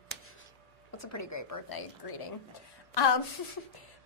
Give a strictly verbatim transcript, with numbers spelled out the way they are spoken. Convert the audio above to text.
That's a pretty great birthday greeting. Um,